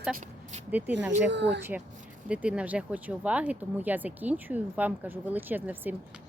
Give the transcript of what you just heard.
Дитина вже хоче уваги, тому я закінчую. Вам кажу величезне всім.